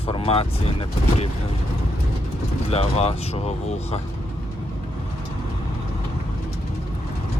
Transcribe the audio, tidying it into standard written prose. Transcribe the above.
Інформації не потрібної для вашого вуха.